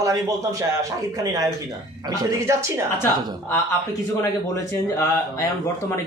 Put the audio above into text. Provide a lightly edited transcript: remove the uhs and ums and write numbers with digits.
আমি বলতাম শাকিব খানই নায়কই না, আমি সেদিকে যাচ্ছি না। আচ্ছা, আপনি কিছুক্ষণ আগে বলেছেন এখন বর্তমানে।